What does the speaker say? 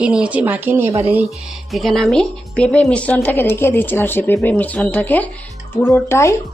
নিয়েছি। মাখিয়ে নিয়ে এবারে এখানে আমি পেঁপে মিশ্রণটাকে রেখে দিচ্ছিলাম, সেই পেঁপে মিশ্রণটাকে পুরোটাই।